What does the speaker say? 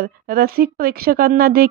रसिक प्रेक्षकांना.